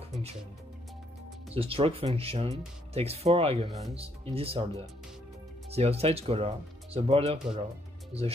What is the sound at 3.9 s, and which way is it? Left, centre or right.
Speech, right.